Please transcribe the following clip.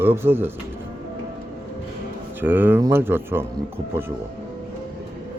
없어졌습니다. 정말 좋죠. 구포시고.